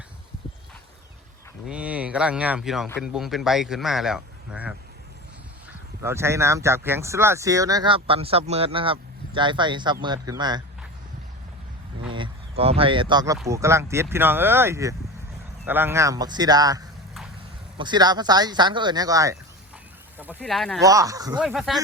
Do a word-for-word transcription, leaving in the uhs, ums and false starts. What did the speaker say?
นี่กำลังงามพี่น้องเป็นบุงเป็นใบขึ้นมาแล้วนะครับ เราใช้น้ำจากแผงโซลาร์เซลล์นะครับ ปั่น submerse นะครับจ่ายไฟ submerse ขึ้นมา นี่กอไผ่ไอ้ตอกระปลูกกำลังติดพี่น้องเอ้ยพี่กำลังงามบักซีดาบักซีดาภาษาอีสานเขาเอิ้นหยังก็ไอ้ กับบักซีลานะ ว้า โอ้ยภาษา